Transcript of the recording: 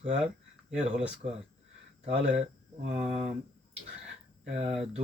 Square এর whole square. তাহলে।